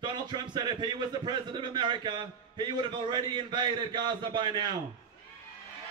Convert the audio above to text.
Donald Trump said if he was the president of America, he would have already invaded Gaza by now.